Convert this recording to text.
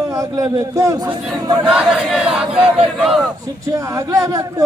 ಆಗ್ಲೇಬೇಕು, ಶಿಕ್ಷೆ ಆಗ್ಲೇಬೇಕು.